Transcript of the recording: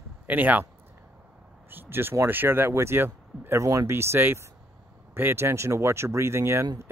Anyhow, just want to share that with you. Everyone be safe. Pay attention to what you're breathing in.